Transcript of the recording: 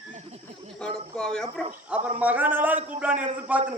அடப்பாவி. அப்புறம் அப்புறம் மகாநாளாவது கூப்பிடான்னு எதிர்பார்த்து.